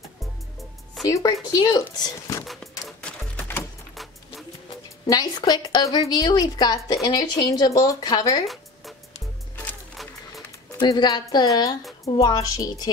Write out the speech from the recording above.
Super cute. Nice quick overview. We've got the interchangeable cover. We've got the washi tape.